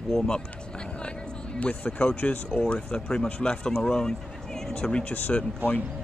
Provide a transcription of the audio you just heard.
Warm up with the coaches, or if they're pretty much left on their own to reach a certain point.